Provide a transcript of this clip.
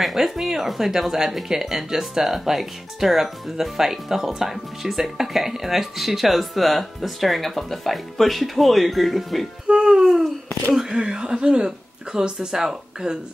With me or play devil's advocate and just like stir up the fight the whole time. She's like, okay. And she chose the stirring up of the fight. But she totally agreed with me. Okay, I'm gonna close this out because